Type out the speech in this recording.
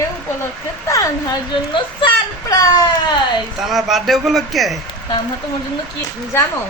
উপলক্ষে তানহার জন্য সারপ্রাইজ। তানহার বার্থডে উপলক্ষে। তানহা তোমার জন্য কি জানো?